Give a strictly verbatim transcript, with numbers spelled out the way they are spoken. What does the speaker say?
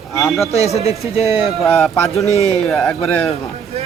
আমরা তো এসে দেখছি যে আহ, পাঁচজনই একবারে।